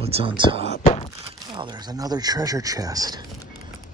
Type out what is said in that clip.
What's on top? Oh, there's another treasure chest.